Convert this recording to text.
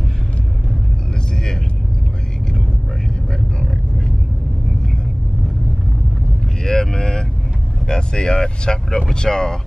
Listen here. Go ahead and get over right here, right now, right quick. Yeah, man. Like I say, I chop it up with y'all.